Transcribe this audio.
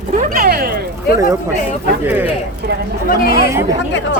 두 개. 콜 에어파스 2개. 어머니 한 개 더.